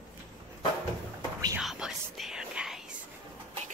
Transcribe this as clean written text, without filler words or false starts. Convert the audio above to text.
We almost there, guys.